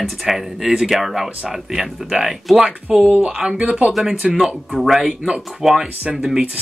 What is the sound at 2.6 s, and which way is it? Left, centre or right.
Speech, right.